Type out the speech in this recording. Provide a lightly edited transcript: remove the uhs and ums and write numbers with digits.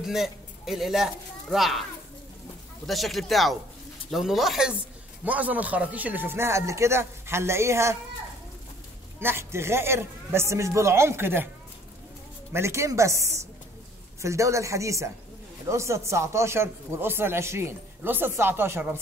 ابن الاله رع، وده الشكل بتاعه. لو نلاحظ معظم الخراطيش اللي شفناها قبل كده هنلاقيها نحت غائر بس مش بالعمق ده. ملكين بس في الدولة الحديثة، الأسرة 19 والأسرة ال20. الأسرة 19.